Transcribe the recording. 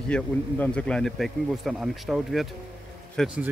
Hier unten dann so kleine Becken, wo es dann angestaut wird. Setzen sich.